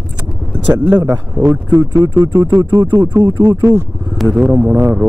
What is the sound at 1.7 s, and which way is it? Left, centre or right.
Speech, right.